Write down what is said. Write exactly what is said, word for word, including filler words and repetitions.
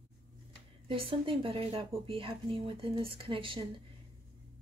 There's something better that will be happening within this connection.